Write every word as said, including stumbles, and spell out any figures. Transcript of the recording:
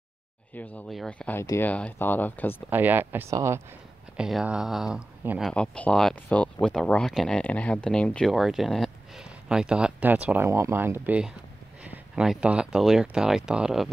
Here's a lyric idea I thought of, 'cause I, I saw a, uh, you know, a plot filled with a rock in it, and it had the name George in it. And I thought, that's what I want mine to be. And I thought the lyric that I thought of